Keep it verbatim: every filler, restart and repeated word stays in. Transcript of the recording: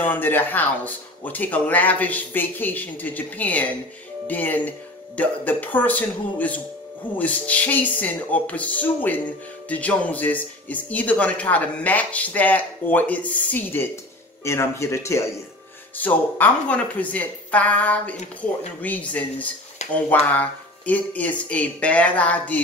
Done to their house or take a lavish vacation to Japan, then the, the person who is who is chasing or pursuing the Joneses is either gonna try to match that or exceed it. And I'm here to tell you. So I'm gonna present five important reasons on why it is a bad idea.